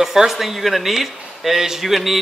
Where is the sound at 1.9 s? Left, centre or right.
Centre.